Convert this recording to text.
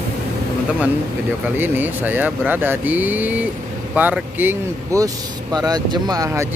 Teman-teman, video kali ini saya berada di parking bus para jemaah haji.